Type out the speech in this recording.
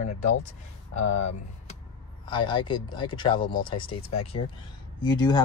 An adult. I could travel multi-states back here. You do have